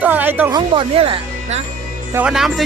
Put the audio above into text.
ไอ้ตรงข้างบนนี่แหละนะ แต่ว่าน้ำมันจะ